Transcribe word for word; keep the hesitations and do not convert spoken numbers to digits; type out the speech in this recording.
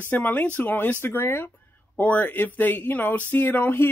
Send my link to on Instagram, or if they, you know, see it on here.